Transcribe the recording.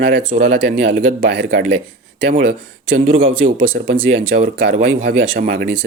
चोराला त्यांनी अलगद बाहेर काढले. त्यामुळं चंदूरगावचे उपसरपंच यांच्यावर कारवाई व्हावी अशा मागणीचं.